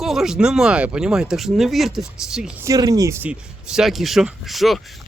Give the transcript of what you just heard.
Такого ж немає, понімаєте? Так що не вірте в ці херні всі, всякі, що.